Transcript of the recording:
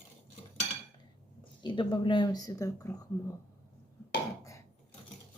І додаємо сюди крахмал. Так.